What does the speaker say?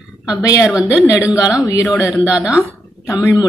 ஔவையார் வந்து நெடுங்காலம் உயிரோடு இருந்தாதான் தமிழ் மொழி.